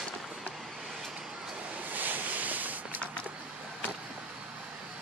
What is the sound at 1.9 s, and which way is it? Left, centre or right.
Ocean, right.